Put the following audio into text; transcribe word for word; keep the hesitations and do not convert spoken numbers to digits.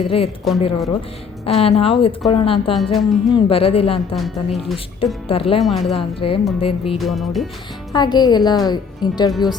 ಎತ್ಕೊಂಡಿರೋರು. ನಾವು ಎತ್ಕೊಳ್ಳೋಣ ಅಂತ ಅಂದರೆ ಹ್ಞೂ ಬರೋದಿಲ್ಲ ಅಂತ ಅಂತಾನೆ. ಎಷ್ಟು ತರಲೆ ಮಾಡ್ದ ಅಂದರೆ ಮುಂದಿನ ವೀಡಿಯೋ ನೋಡಿ. ಹಾಗೆ ಎಲ್ಲ ಇಂಟರ್ವ್ಯೂಸ್.